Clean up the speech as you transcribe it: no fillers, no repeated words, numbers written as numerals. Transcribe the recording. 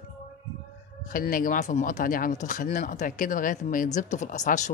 خلينا يا جماعة في المقاطعة دي على طول، خلينا نقطع كده لغاية ما يتظبطوا في الأسعار شوية.